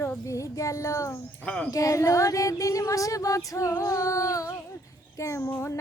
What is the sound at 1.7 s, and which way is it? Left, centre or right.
Female singing, left.